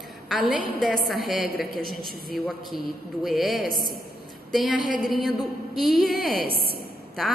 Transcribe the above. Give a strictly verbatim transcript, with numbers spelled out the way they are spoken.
Além dessa regra que a gente viu aqui do E S, tem a regrinha do I E S, tá?